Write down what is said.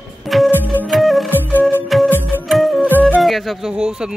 सब हो सब।